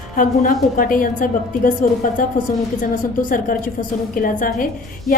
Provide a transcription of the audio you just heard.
हा गुन्हा कोकाटे यांचा व्यक्तिगत स्वरूपाचा फसवणुकीचा नसून तो सरकारची फसवणूक केल्याचा आहे. या.